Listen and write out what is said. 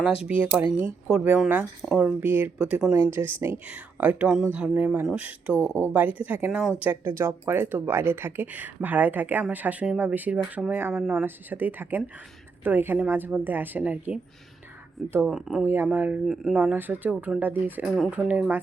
ননাস বিয়ে করেনি, করবেও না, ওর বিয়ের প্রতি কোনো ইন্টারেস্ট নেই, ও একটু অন্য ধরনের মানুষ। তো ও বাড়িতে থাকে না, ও হচ্ছে একটা জব করে, তো বাইরে থাকে, ভাড়ায় থাকে। আমার শাশুড়ি মা বেশিরভাগ সময় আমার ননাসের সাথেই থাকেন, তো এখানে মাঝে মধ্যে আসেন আর কি। তো ওই আমার ননাস হচ্ছে উঠোনটা দিয়েছে, উঠোনের মাঝ।